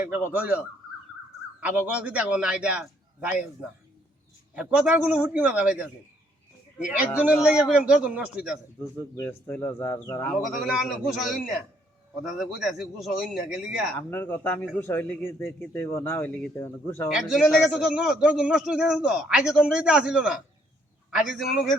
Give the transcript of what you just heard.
একটা কথা হইলো, আবার কথা কি দেখো না, এটা জায়েজ না। এক কথার কোনো ফুটকি মাথা পাইতেছে, একজনের লেগে কইলাম দশজন নষ্ট হইতাছে। দুজুক ব্যস্ত হইলো যার যার। আমার কথা কইলাম আপনি গুছা হইন না, কথা যে কইতাছি গুছা হইন না গেলি গিয়া। আপনার কথা আমি গুছা হইলে কি তৈব, না হইলে কি তৈব না, গুছা। একজনের লেগে তো দশজন নষ্ট হইতেছে। তো আগে তোমরা এটা আসিল না, আগে যেমন।